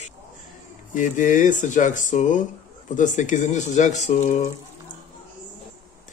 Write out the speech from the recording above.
7 sıcak su. Bu da 8. sıcak su.